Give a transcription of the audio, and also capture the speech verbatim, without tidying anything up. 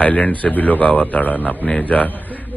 Thailand से भी लोग आवताड़न अपने एजा।